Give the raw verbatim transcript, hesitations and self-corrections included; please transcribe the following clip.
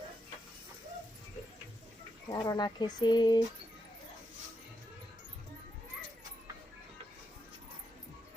ચારો નાખે છે.